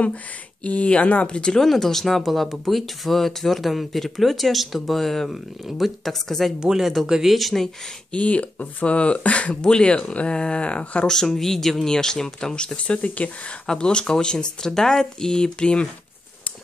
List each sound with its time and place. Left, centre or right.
0.7 s speech: left
1.6 s speech: centre
5.3 s speech: centre
6.2 s speech: centre
6.8 s speech: centre
7.3 s speech: centre
8.1 s speech: left
9.6 s speech: left
9.9 s speech: left
11.1 s speech: centre
12.5 s speech: left
13.7 s speech: left